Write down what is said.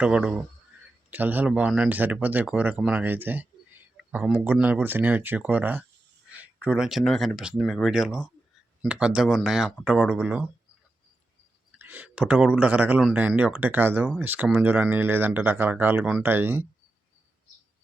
పుట్టగొడుగు చాలా చాలా బాగున్నాయండి. సరిపోతాయి కూరకు మనకైతే. ఒక ముగ్గురు నలుగురు తినేయచ్చు కూర. చూడండి, చిన్నవి కనిపిస్తుంది మీకు వీడియోలో, ఇంకా పెద్దగా ఉన్నాయి ఆ పుట్టగొడుగులు. పుట్టగొడుగులు రకరకాలు ఉంటాయండి, ఒకటే కాదు. ఇసుక ముంజలు అని లేదంటే రకరకాలుగా ఉంటాయి.